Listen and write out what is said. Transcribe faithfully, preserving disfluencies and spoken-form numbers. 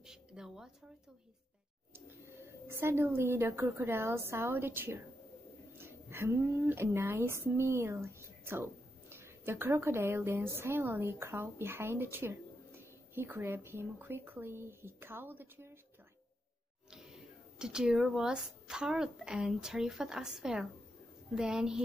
The water to his back. Suddenly the crocodile saw the deer. Hmm, a nice meal, he thought. The crocodile then silently crouched behind the deer. He grabbed him quickly. He caught the deer's leg. The deer was startled and terrified as well. Then he